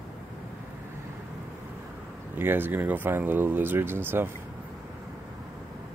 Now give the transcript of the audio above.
You guys are gonna go find little lizards and stuff?